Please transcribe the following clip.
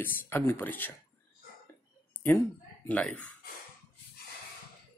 Agni Pariksha in life.